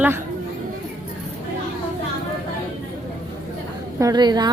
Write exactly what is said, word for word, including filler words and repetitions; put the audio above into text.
ನೋಡ್ರಿ. ರಾಮ.